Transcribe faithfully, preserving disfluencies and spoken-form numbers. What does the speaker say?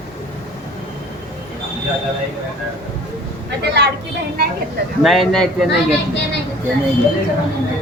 मग ते लाडकी बहीण नाही घेतलं का? नाही नाही, ते नाही घेतलं, ते नाही घेतलं.